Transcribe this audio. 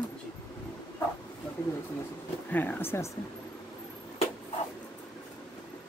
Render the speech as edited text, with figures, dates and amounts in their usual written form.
হ্যাঁ, আছে আছে।